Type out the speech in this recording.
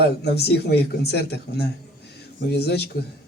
На всіх моїх концертах вона у візочку.